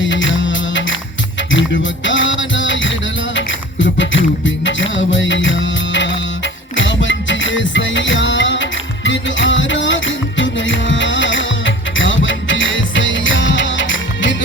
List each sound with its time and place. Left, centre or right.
0.0 s music: left
3.9 s music: left